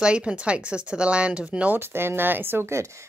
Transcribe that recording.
Sleep and takes us to the land of Nod, then it's all good.